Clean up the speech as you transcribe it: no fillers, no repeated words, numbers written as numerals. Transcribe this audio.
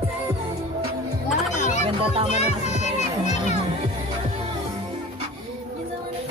Ganda tama na kasi sa'yo.